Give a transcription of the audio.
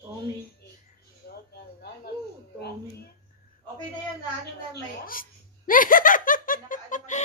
Tommy. Tommy. Okay na yun, na ano na may. Nakaano ka.